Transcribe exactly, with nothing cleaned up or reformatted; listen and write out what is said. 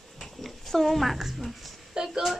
Thor Maximus. I got.